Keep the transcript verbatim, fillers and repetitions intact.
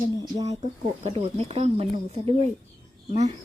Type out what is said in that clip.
เนี่ยยายก็โกะกระโดดไม่คล่องเหมือนหนูซะด้วย มา